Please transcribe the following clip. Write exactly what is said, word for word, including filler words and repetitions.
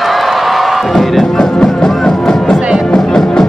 Same.